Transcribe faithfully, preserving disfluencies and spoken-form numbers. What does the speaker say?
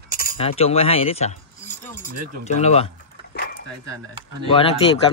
ฮะจงไว้ให้เด้อจ้ะ จงแล้วบ่ ใส่จานไหน บ่นักทีบกับ